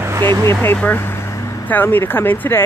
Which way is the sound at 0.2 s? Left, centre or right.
Right.